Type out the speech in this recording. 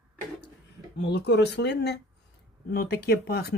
Молоко рослинне, ну таке пахне.